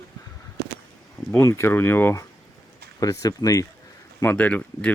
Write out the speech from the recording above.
Бункер у него прицепный, модель.